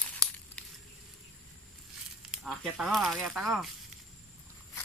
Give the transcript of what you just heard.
Akyat ako, akyat ako.